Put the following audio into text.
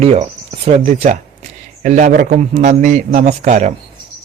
Video ശ്രദ്ധിച്ച എല്ലാവർക്കും നന്ദി, നമസ്കാരം.